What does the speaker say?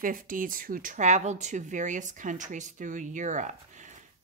50s who traveled to various countries through Europe.